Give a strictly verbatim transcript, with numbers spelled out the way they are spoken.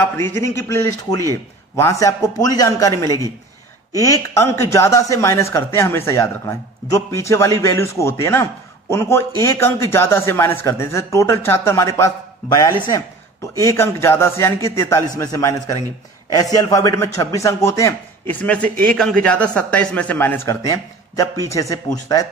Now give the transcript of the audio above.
आप रीजनिंग की प्लेलिस्ट खोलिए, वहां से आपको पूरी जानकारी मिलेगी। एक अंक ज्यादा से माइनस करते हैं, हमेशा याद रखना है। जो पीछे वाली वैल्यूज को होते हैं ना, उनको एक अंक ज्यादा से माइनस करते हैं। जैसे टोटल छात्र हमारे पास बयालीस हैं, तो एक अंक ज्यादा से यानी कि तैंतालीस में से माइनस करेंगे। ऐसे अल्फाबेट में छब्बीस अंक होते हैं, इसमें से एक अंक ज्यादा सत्ताईस में से माइनस करते हैं जब पीछे से पूछता है।